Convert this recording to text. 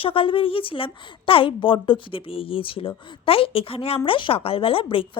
সকাল বেরিয়েছিলাম, তাই বড্ড খিদে পেয়ে গিয়েছিল। তাই এখানে আমরা সকালবেলা ব্রেকফাস্ট।